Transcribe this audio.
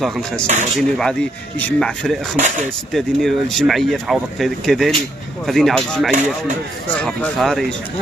Saɣen xasen, dinni lbeɛḍ ijemmeɛ xemsa, setta, dinni ljemɛiyat ɛawed kadalik. Qa dinni ɛawed ljemɛiyat n ṣḥab lxarij.